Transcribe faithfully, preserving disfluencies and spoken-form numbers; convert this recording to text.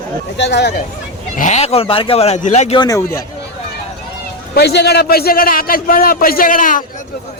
ह्याच्यात हव्या काय? हे कोण बारक्या बरा जिला घेऊन ये उद्या. पैसे काढा, पैसे काढा, आकाश पाळणा, पैसे काढा.